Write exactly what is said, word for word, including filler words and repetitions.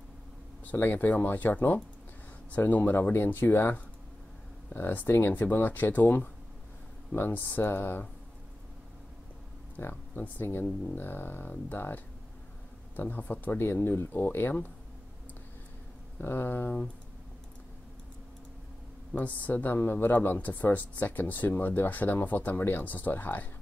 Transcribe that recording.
Så lenge programmet har kjørt nå, så er det nummer av verdien tjue. Eh, stringen Fibonacci er tom, mens eh, ja, den stringen eh, der, den har fått verdien null og en. Uh, mens de variablene til first, second, sum og diverse, de har fått de verdiene som står her.